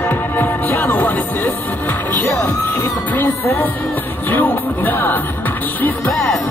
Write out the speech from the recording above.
Y'all know what this is. Yeah, it's the princess Yuna. She's bad.